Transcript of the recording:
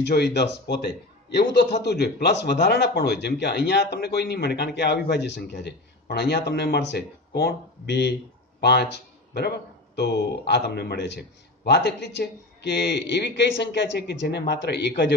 બીજો એ 10 પોતે, એવું તો થતું જ હોય. પ્લસ વધારાના પણ હોય, જેમ કે અહીંયા તમને કોઈ નહીં મળે કારણ કે આ અવિભાજ્ય સંખ્યા છે, પણ અહીંયા તમને મળશે કોણ? 2, 5, બરાબર? તો આ તમને મળે છે. વાત એટલી જ છે કે એવી કઈ સંખ્યા છે કે જેને માત્ર એક જ